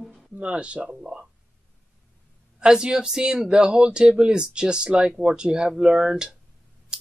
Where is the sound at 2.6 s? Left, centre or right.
Centre.